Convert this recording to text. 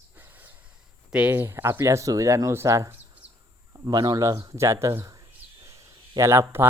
ते आपल्या सुविधानुसार बनवलं जातं. याला फार.